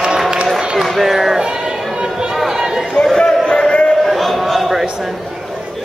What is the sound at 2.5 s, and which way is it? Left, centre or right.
Run, centre.